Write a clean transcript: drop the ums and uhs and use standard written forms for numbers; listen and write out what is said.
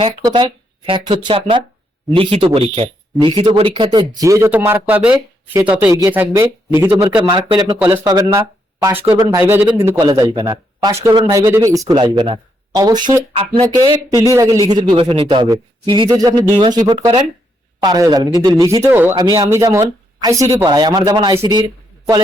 Fact কোথায়? Fact হচ্ছে আপনার লিখিত পরীক্ষা। লিখিত পরীক্ষাতে যে যত মার্ক পাবে সে তত এগিয়ে থাকবে। লিখিত পরীক্ষায় মার্ক পেলে আপনি কলেজ পাবেন না, পাশ করবেন ভাইবা দেবেন কিন্তু কলেজ আসবে না, পাশ করবেন ভাইবা দেবে স্কুল আসবে না। অবশ্যই আপনাকে প্রিলির আগে লিখিত প্রিপারেশন নিতে হবে। প্রিলিতে যদি আপনি 2 মাস রিপোর্ট করেন পার হয়ে যাবেন, কিন্তু লিখিত আমি আমি যেমন আইসিডি পড়াই, আমার যেমন আইসিডির কলেজ।